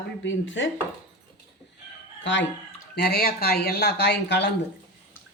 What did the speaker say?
Double beans காய், நிறையா காய், எல்லா காயும் கலந்து.